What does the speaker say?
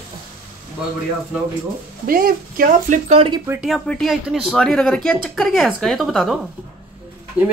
बहुत बढ़िया, आप सुनाओ ठीक हो? भैया ये क्या फ्लिपकार्ट की पेटियां पेटियां इतनी सारी रख रखी है, चक्कर क्या है इसका, ये तो बता दो। ये।